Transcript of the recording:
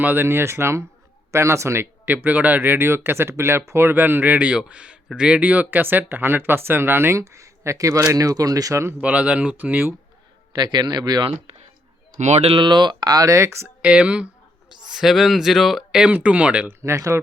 মাঝে নিয়ে আসলাম Panasonic tape recorder, radio cassette player, 4 band radio cassette, 100% running, একেবারে new condition বলা যায়, নিউ। দেখেন এভরিওয়ান, মডেল হলো RXM70M2 model, national.